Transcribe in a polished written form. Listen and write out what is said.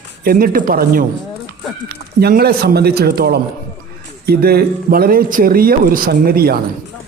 എന്നിട്ട് പറഞ്ഞു, ഞങ്ങളെ സംബന്ധിച്ചിടത്തോളം ഇത് വളരെ ചെറിയ ഒരു സംഗതിയാണ്.